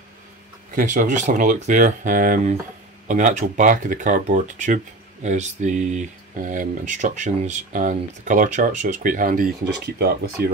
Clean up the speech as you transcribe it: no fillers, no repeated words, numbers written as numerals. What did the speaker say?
Okay, so I was just having a look there. On the actual back of the cardboard tube is the instructions and the colour chart, so it's quite handy. You can just keep that with you.